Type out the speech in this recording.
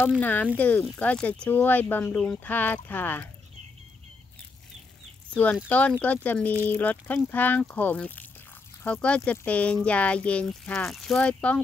ต้มน้ำดื่มก็จะช่วยบำรุงธาตุค่ะ ส่วนต้นก็จะมีรสค่อนข้างขม เขาก็จะเป็นยาเย็นค่ะ ช่วยป้อง